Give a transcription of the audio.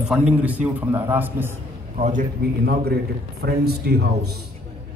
Funding received from the Erasmus project, we inaugurated Friends Tea House.